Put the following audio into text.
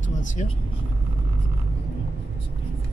Towards here.